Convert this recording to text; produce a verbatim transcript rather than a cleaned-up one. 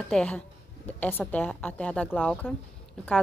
Terra, essa terra, a terra da Glauca. No caso,